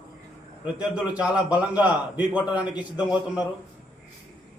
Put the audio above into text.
ప్రత్యర్థులు చాలా బలంగా ఢీకొట్టడానికి సిద్ధమవుతున్నారు.